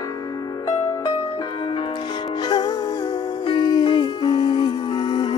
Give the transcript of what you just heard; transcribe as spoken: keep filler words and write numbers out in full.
Oh, yeah, yeah.